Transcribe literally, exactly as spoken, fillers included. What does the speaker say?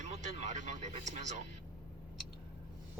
잘못된 말을 막 내뱉으면서.